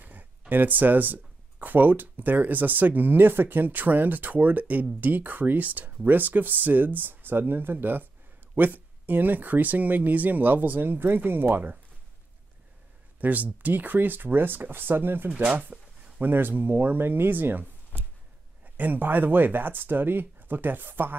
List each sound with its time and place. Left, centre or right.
0.0 s a sound: right
0.5 s speech: right
13.2 s speech: right
15.7 s a sound: right
16.2 s speech: right
18.8 s speech: right